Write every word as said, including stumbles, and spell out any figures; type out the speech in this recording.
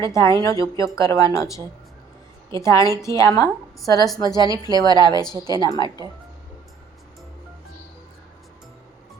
ધાણીનો જ ઉપયોગ કરવાનો છે કે ધાણીથી આમાં સરસ મજાની ફ્લેવર આવે છે તેના માટે.